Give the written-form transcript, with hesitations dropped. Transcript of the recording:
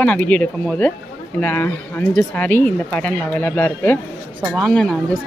நான் வீடியோ எடுக்கும் போது இந்த 5 சாரீ இந்த பேட்டர்னில் அவைலபிளாக இருக்குது. ஸோ வாங்க, இந்த 5.